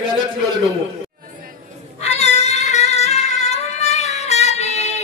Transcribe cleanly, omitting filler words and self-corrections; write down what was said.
La tuloo le domo.